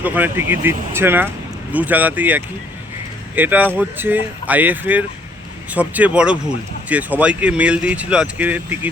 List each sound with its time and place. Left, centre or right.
0.0 s speech: centre